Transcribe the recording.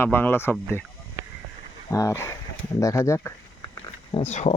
বাংলা শব্দে। আর দেখা যাক সব।